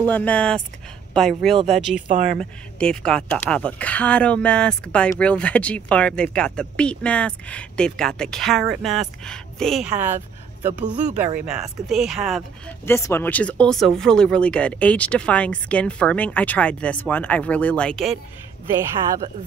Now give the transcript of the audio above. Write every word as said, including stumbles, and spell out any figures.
Mask by Real Veggie Farm. They've got the avocado mask by Real Veggie Farm. They've got the beet mask. They've got the carrot mask. They have the blueberry mask. They have this one, which is also really, really good. Age-defying skin firming. I tried this one. I really like it. They have